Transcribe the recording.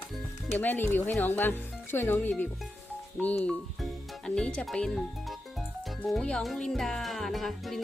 เดี๋ยวแม่รีวิวให้น้องบ้าง ช่วยน้องรีวิว นี่ อันนี้จะเป็น หมูหยองลินดานะคะลิน